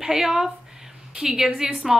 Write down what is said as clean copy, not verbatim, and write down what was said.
Payoff. He gives you small